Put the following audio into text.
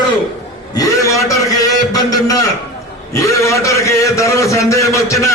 ఏ వాటర్కి ఏ ఇబ్బంది ఉన్నా, ఏ వాటర్కి ఏ ధర సందేహం వచ్చినా.